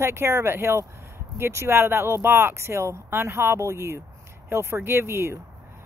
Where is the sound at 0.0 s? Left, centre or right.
Right.